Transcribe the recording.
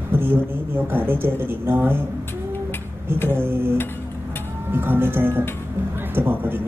พอดีวันนี้มีโอกาสได้เจอกับหญิงน้อย พี่ก็เลย มีความในใจกับ จะบอกกับหญิง